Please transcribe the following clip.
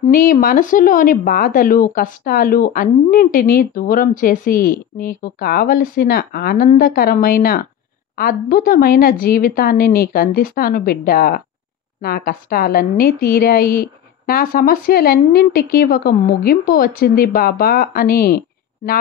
నీ మనసులోని బాధలు, కష్టాలు అన్నింటినీ దూరం చేసి నీకు కావలసిన ఆనందకరమైన అద్భుతమైన జీవితాన్ని నీకు అందిస్తాను బిడ్డ. నా కష్టాలన్నీ తీరాయి, నా సమస్యలన్నింటికీ ఒక ముగింపు వచ్చింది బాబా అని. నా